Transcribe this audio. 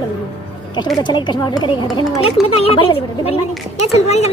Customer को अच्छा लगे, कस्टमर ऑर्डर करेगा, घर बैठे मंगवाएगा। बड़ी वाली।